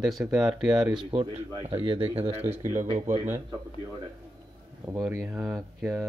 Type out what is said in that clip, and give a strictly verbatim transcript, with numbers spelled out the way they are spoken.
देख सकते हैं R T R sport. ये देखें दोस्तों इसकी लोगो ऊपर में। और यहाँ क्या।